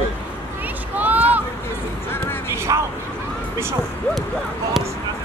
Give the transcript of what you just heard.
Miško! Mišo! Mišo!